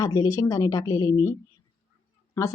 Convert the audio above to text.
भाजलेले शेंगदाणे टाकलेले मी. असं.